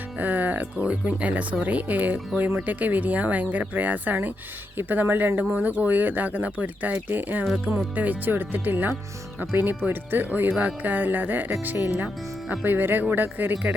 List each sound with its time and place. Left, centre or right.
0.2 s speech: right